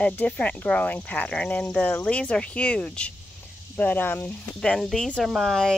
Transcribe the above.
A different growing pattern, and the leaves are huge. But then these are my